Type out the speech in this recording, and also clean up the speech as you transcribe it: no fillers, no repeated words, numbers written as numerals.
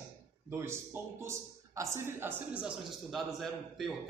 Dois pontos. As civilizações estudadas eram teocráticas.